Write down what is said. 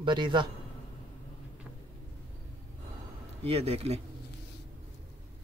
बरीज़ा, ये देख लें।